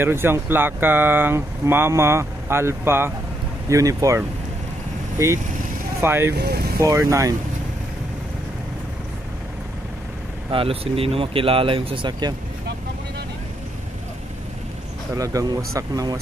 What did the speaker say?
Meron siyang plakang Mama Alpha Uniform 8549. Halos hindi na makilala yung sasakyan. Talagang wasak na wasak.